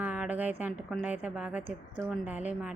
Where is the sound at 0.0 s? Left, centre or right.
Centre.